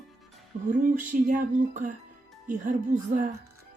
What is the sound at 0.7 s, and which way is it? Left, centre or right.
Speech, right.